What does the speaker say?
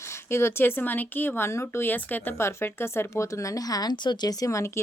ఇది వచ్చేసి మనకి 1-2 ఇయర్స్కి అయితే పర్ఫెక్ట్గా సరిపోతుందండి. హ్యాండ్స్ వచ్చేసి మనకి.